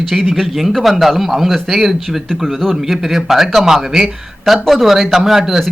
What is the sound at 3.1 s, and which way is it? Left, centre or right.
A man's voice, centre.